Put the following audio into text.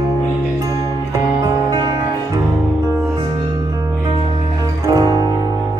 When you catch 21, you're doing it for the compassion. That's a good one. While you're trying to have fun, you remember.